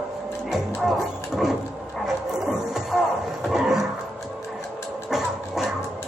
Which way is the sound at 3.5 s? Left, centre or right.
Centre.